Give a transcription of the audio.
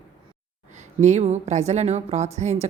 నీవు ప్రజలను ప్రోత్సహించ.